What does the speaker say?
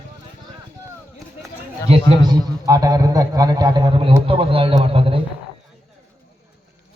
ಜೆಸಿಎಂಸಿ ಆಟಗಾರರಿಂದ ಕಾನಟಿ ಆಟಗಾರರ ಮೇಲೆ ಉತ್ತಮ ದಾಳಿ ಮಾಡ್ತಾ ಇದ್ದಾರೆ.